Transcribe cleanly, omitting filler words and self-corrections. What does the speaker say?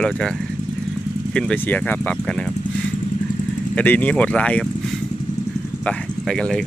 เราจะ ขึ้นไปเสียค่าปรับกันนะครับ คดีนี้โหดร้ายครับ ไปกันเลย